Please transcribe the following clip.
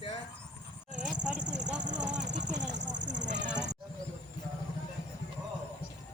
పడిపోయి డబ్బులు.